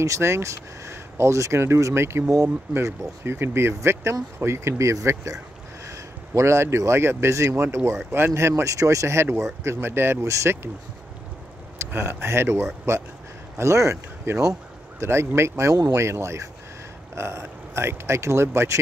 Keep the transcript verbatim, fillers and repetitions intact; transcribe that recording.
Things. All it's gonna do is make you more miserable. You can be a victim or you can be a victor. What did I do? I got busy and went to work. I didn't have much choice. I had to work because my dad was sick and uh, I had to work. But I learned, you know, that I can make my own way in life. Uh, I, I can live by